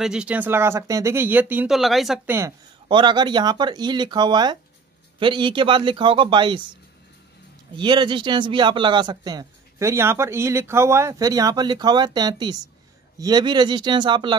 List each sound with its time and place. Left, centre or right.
0.0 s speech: centre
2.9 s speech: right
7.7 s speech: centre